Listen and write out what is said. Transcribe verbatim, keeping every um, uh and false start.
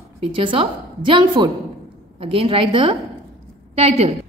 Pictures of junk food. Again write the title.